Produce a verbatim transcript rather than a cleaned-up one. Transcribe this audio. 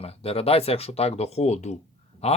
Деградація, якщо так, доходу. А?